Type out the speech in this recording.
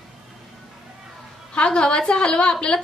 हा गव्हाचा हलवा आपल्याला